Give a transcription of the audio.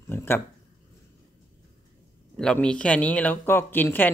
เหมือนกับ เรามีแค่นี้แล้วก็กินแค่